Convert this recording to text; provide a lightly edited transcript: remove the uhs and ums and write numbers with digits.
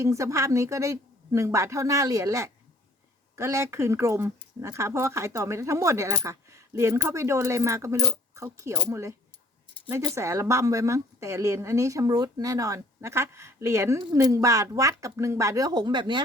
สภาพนี้ก็ได้1 บาทเท่าหน้าเหรียญแหละ ก็แลกคืนกรมนะคะ เพราะว่าขายต่อไม่ได้ทั้งหมดเนี่ยแหละค่ะ เหรียญเข้าไปโดนอะไรมาก็ไม่รู้เขาเขียวหมดเลย น่าจะใส่อัลบั้มไว้มั้ง แต่เหรียญอันนี้ชำรุดแน่นอนนะคะ เหรียญ1 บาทวัดกับ1 บาทเรือหงส์แบบนี้